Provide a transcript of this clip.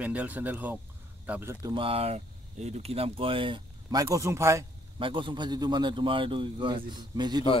Pandal sandal হওক, তাৰপিছত তোমাৰ এইটো কি নাম কয়, মাইক' চুংফাই যিটো মানে তোমাৰ এইটো কি কয় মেজিটো।